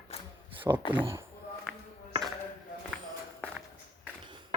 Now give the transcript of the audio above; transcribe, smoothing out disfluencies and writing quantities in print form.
Satnam.